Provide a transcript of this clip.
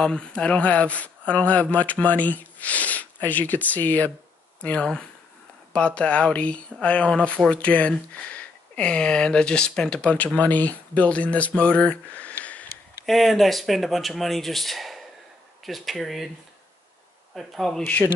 I don't have much money. As you could see, I bought the Audi. I own a 4th gen, and I just spent a bunch of money building this motor, and I spent a bunch of money just period. I probably shouldn't.